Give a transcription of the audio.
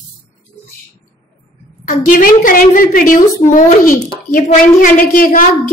A given current will produce more heat. ये point ध्यान रखिएगा।